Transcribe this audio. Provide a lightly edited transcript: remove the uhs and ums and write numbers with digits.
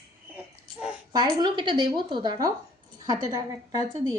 পায়েরগুলো কেটে দেবো তো, দাঁড়াও, হাতের আর একটা আছে দিয়ে।